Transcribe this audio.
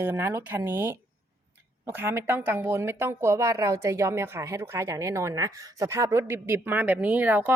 มนะรถคันนี้ ลูกค้าไม่ต้องกังวลไม่ต้องกลัวว่าเราจะย้อมแมวขายให้ลูกค้าอย่างแน่นอนนะ สภาพรถดิบๆมาแบบนี้เราก็